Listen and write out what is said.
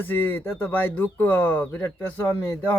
তা তো ভাই দুঃখ বিরাট পেছো আমি।